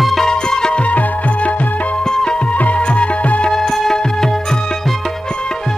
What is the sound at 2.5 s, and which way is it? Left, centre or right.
Music, left.